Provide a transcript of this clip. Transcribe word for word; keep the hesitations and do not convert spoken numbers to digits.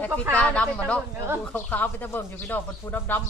แอฟริกาดำมาเนาะผู้ขาวๆไปแต่เบิ่งอยู่พี่น้องเป็นผู้ดำๆ